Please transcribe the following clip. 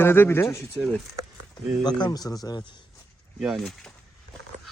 Senede bile. Çeşit, evet. Bakar mısınız? Evet. Yani.